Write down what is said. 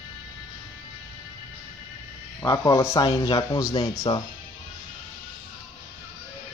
Ó a cola saindo já com os dentes, ó.